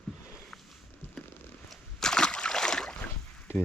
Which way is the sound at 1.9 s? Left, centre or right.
Centre.